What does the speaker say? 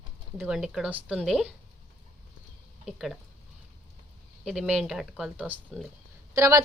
ఇదిగోండి ఇక్కడ వస్తుంది, ఇక్కడ ఇది మెయిన్ డాట్ కొలత వస్తుంది. తర్వాత.